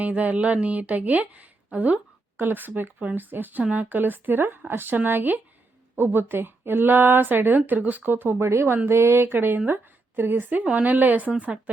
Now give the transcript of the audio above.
ಮೈದಾ ಎಲ್ಲ ನೀಟಾಗಿ ಅದು ಕಲಸ್ಬೇಕು ಫ್ರೆಂಡ್ಸ್. ಎಷ್ಟು ಚೆನ್ನಾಗಿ ಕಲಿಸ್ತೀರ ಅಷ್ಟು ಚೆನ್ನಾಗಿ ಉಬ್ಬುತ್ತೆ. ಎಲ್ಲ ಸೈಡಿಂದ ತಿರ್ಗಿಸ್ಕೋತ ಹೋಗಬೇಡಿ, ಒಂದೇ ಕಡೆಯಿಂದ ತಿರುಗಿಸಿ. ವನಿಲಾ ಎಸೆನ್ಸ್ ಹಾಕ್ತಾ.